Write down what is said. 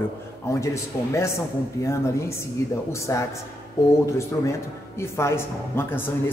Onde eles começam com o piano ali, em seguida o sax ou outro instrumento e faz uma canção.